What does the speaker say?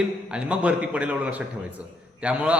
आणि मग भरती पडेल, एवढं लक्षात ठेवायचं. त्यामुळं.